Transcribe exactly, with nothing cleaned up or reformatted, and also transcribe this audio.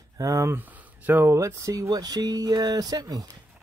Um, so let's see what she uh, sent me.